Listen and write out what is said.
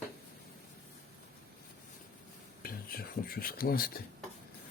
Опять же хочу скласти.